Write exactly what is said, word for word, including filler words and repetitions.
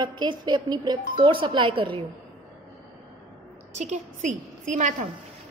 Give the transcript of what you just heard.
रख के इस पे अपनी फोर्स अप्लाई कर रही हूँ, ठीक है। सी सी my thumb.